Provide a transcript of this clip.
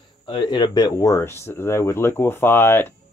it a bit worse. They would liquefy it.